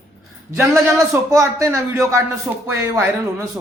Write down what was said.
ज्यांना ज्यांना सोपं वाटतंय ना, व्हिडिओ काढणं सोपं आहे, व्हायरल होणं सोपं.